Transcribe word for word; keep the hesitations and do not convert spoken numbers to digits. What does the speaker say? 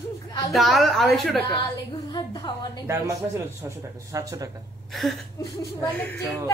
ডাল আড়াইশো টাকা। ডাল এগুলোর দাম অনেক। ডাল মাখনা ছিল ছয়শো টাকা, সাতশো টাকা। মানে। তো।